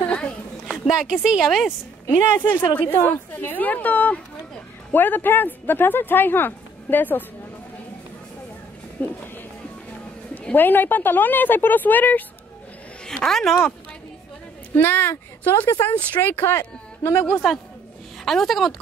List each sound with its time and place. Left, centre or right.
0.0 s a sound: centre
0.7 s speech: centre
1.4 s speech: centre
2.7 s speech: left
9.0 s speech: left
10.5 s speech: left
13.0 s speech: centre
14.8 s speech: left
18.2 s speech: centre